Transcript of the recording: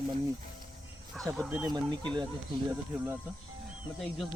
मन्नी अशा पद्धतीने मन्नी केली जाते, ठेवली जातं, ठेवलं जातं. आणि आता एक दिवस.